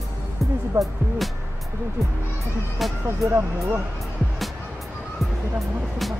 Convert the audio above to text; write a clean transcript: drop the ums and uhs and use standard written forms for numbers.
Em vez de bater, a gente pode fazer amor. Fazer amor.